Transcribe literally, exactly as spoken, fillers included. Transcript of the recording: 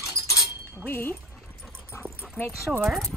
We make sure.